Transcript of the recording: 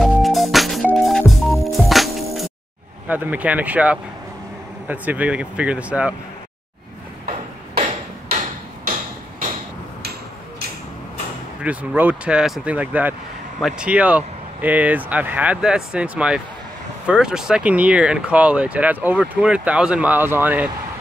At the mechanic shop. Let's see if we can figure this out. Do some road tests and things like that. My TL is, I've had that since my first or second year in college. It has over 200,000 miles on it.